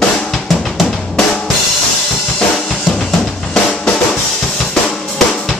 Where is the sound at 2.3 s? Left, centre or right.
Centre.